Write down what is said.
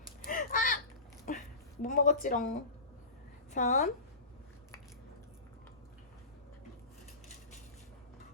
아! 못 먹었지롱. 선.